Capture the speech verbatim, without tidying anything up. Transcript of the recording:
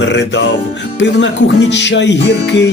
Ридав, пив на кухні чай гіркий.